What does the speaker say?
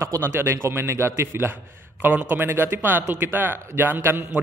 Takut nanti ada yang komen negatif lah. Kalau komen negatif mah tuh kita jangankan mau.